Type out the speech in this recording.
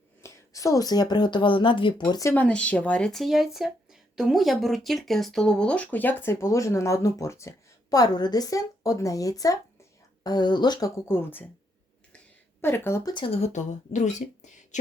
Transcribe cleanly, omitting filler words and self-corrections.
Соусу я приготувала на дві порції, в мене ще варяться яйця, тому я беру тільки столову ложку, як це й положено на одну порцію. Пару редисин, одне яйце, ложка кукурудзи. Перекалапуцяли, готово. Друзі,